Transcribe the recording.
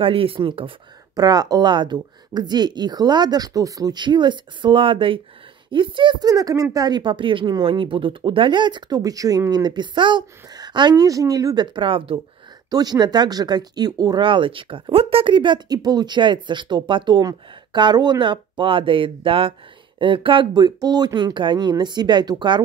Колесников про Ладу. Где их Лада, что случилось с Ладой? Естественно, комментарии по-прежнему они будут удалять, кто бы что им ни написал. Они же не любят правду. Точно так же, как и Уралочка. Вот так, ребят, и получается, что потом корона падает, да. Как бы плотненько они на себя эту корону.